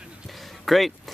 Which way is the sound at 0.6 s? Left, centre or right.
Centre.